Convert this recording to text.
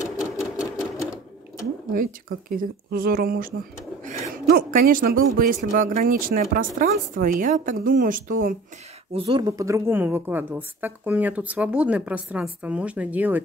Ну, видите, какие узоры можно. Ну, конечно, был бы, если бы ограниченное пространство, я так думаю, что узор бы по-другому выкладывался. Так как у меня тут свободное пространство, можно делать.